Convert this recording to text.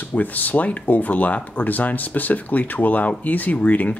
With slight overlap are designed specifically to allow easy reading.